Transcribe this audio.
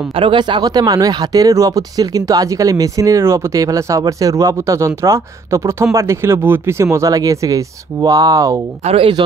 আৰু গাইছ, আগতে মানুহে হাতেৰে ৰোৱা পুতিছিল, কিন্তু আজিকালি মেচিনেৰে ৰোৱা পুতে। এইফালে চাব পাৰিছে ৰোৱা পোতা যন্ত্ৰ। তো প্ৰথমবাৰ দেখিলো, বহুত বেছি মজা লাগি আছে গাইছ, ৱাও। আৰু এই।